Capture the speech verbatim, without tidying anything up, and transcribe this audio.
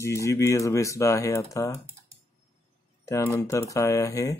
G G B S based आहे आता. त्यानंतर काय आहे?